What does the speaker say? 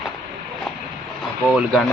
അപ്പോൾ ഉദ്ഘാടനം.